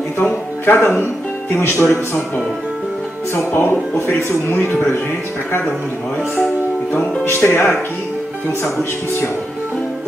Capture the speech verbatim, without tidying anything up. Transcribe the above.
Então, cada um tem uma história com São Paulo. São Paulo ofereceu muito pra gente, pra cada um de nós. Então, estrear aqui tem um sabor especial.